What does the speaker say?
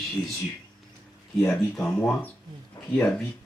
Jésus qui habite en moi, qui habite.